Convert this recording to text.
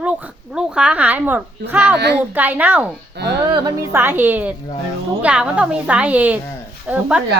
ลูกค้าหายหมด ข้าวบูดไก่เน่า เออ มันมีสาเหตุ ทุกอย่างมันต้องมีสาเหตุ เออป้า ผมไม่อยาก